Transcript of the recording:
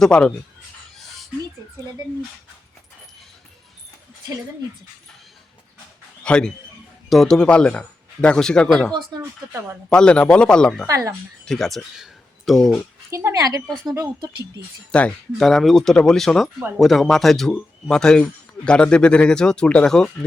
তো পারোনি। নিচে, ছেলেদের নিচে, ছেলেদের নিচে। হয়নি তো, তুমি পারলে না। দেখো, স্বীকার করে নাও। প্রশ্নের উত্তরটা বলো। পারলে না, বলো পারলাম না। পারলাম না। ঠিক আছে, তো কিন্তু আমি আগের প্রশ্নটার উত্তর ঠিক দিয়েছি। তাই? তাহলে আমি উত্তরটা বলি, শোনো। বলো। ওই দেখো, মাথায় গার্ডার দিয়ে বেঁধে রেখেছো, চুলটা দেখো।